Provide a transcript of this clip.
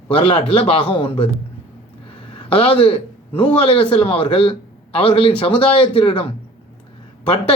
வரலாற்றில் பாகம் 9. அதாவது நூஹ் அலைஹிஸ்ஸலாம் அவர்கள் அவர்களின் சமுதாயத்தினிடம் பட்ட